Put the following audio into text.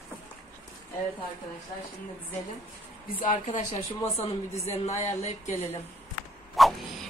Evet arkadaşlar, şimdi dizelim. Biz arkadaşlar şu masanın bir düzenini ayarlayıp gelelim.